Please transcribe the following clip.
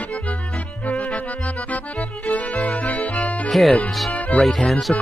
Heads, right hands.